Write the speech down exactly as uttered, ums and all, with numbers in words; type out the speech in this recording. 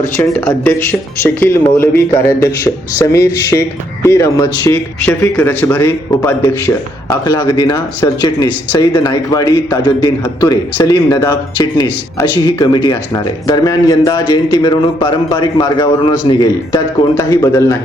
Merchant अध्यक्ष, शकील मौलवी कार्याध्यक्ष, समीर शेख, पीर अहमद शेख, शफीक रचभरे उपाध्यक्ष, अखलाक दिना सरचिटणीस, सईद नाईकवाडी, ताजुद्दीन हत्तुरे, सलीम नदाफ चिटणीस अशी ही कमिटी असणार आहे. दरम्यान, यंदा जयंती मिरवणूक पारंपरिक मार्गावरूनच निघेल, त्यात कोणताही बदल नाही.